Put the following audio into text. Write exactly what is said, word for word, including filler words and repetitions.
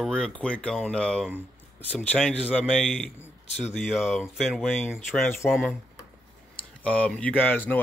Real quick on um, some changes I made to the uh, Finwing transformer. Um, you guys know